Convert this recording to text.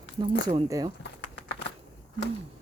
너무 좋은데요.